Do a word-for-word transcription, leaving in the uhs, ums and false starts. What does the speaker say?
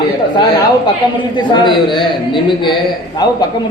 Sir, ನಾವು ಪಕ್ಕ ಮುಳುಗಿರ್ತೀವಿ sir. ನೋಡಿ ಇವ್ರೆ, ನಿಮಗೆ ನಾವು ಪಕ್ಕ.